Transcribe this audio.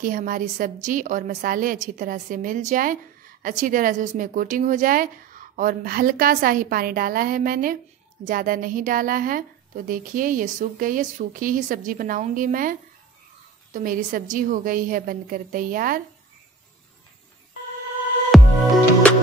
कि हमारी सब्जी और मसाले अच्छी तरह से मिल जाए, अच्छी तरह से उसमें कोटिंग हो जाए। और हल्का सा ही पानी डाला है मैंने, ज़्यादा नहीं डाला है। तो देखिए ये सूख गई है, सूखी ही सब्जी बनाऊंगी मैं। तो मेरी सब्जी हो गई है बनकर तैयार।